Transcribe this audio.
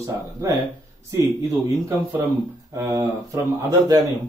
Sir ಅಂದ್ರೆ, C, ಇದು income from other than.